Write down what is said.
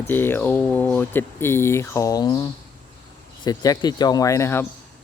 JO 7E ของ เสี่ยแจ็คที่จองไว้นะครับ